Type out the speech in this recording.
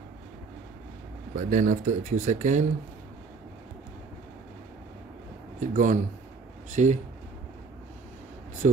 But then after a few seconds, it gone. See? So